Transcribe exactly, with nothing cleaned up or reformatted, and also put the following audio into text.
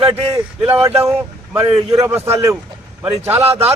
కట్టి నిలబడ్డాము. మరి యూరియా బస్తాలు లేవు. మరి చాలా దారుణం.